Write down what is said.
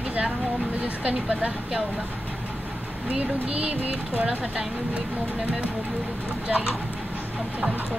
जा रहा हूँ, मुझे इसका नहीं पता क्या होगा। वीट उगी, वीट थोड़ा सा टाइम है, वीट में उगने में वो भी उग जाएगी कम से कम थोड़ी।